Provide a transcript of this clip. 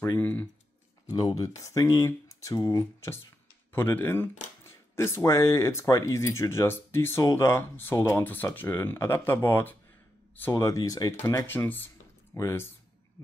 spring-loaded thingy to just put it in. This way it's quite easy to just desolder, solder onto such an adapter board, solder these 8 connections with